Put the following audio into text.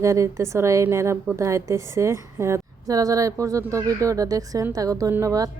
গাড়িতে চড়াই এনে আব্বু দেখাইতেছে। যারা যারা এ পর্যন্ত ভিডিওটা দেখছেন তাকে ধন্যবাদ।